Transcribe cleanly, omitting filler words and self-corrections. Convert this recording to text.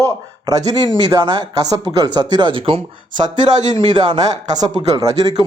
ரஜினியின் மீதான கசப்புகள் சத்யராஜுக்கும், சத்யராஜின் மீதான கசப்புகள் ரஜினிக்கும்.